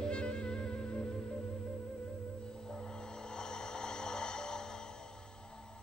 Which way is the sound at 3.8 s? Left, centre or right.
Centre.